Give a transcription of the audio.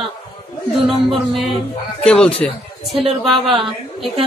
2 নম্বর মেয়ে। কে বলছে? ছেলের বাবা। এখানে।